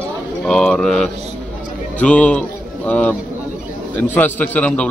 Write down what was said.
और जो इंफ्रास्ट्रक्चर हम।